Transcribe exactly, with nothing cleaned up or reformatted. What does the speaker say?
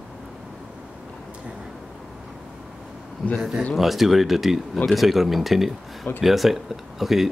Yeah, Oh, it's still very dirty. Okay. That's why you gotta maintain it. Okay. The other side, okay.